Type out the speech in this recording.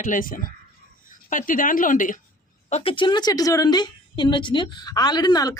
అట్లా వేసాను. పత్తి దాంట్లో ఉండి ఒక చిన్న చెట్టు చూడండి ఎన్ని వచ్చినాయి. ఆల్రెడీ 4.